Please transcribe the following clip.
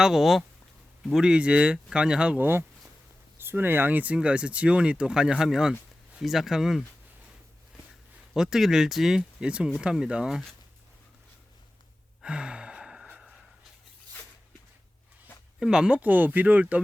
하고 물이 이제 관여하고 순의 양이 증가해서 지온이 또 관여하면 이 작황은 어떻게 될지 예측 못합니다. 맘먹고 비를.